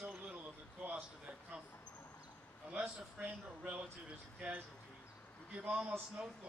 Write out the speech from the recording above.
So little of the cost of that comfort. Unless a friend or relative is a casualty, we give almost no thought.